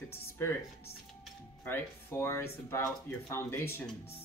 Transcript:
To spirits, right? 4 is about your foundations.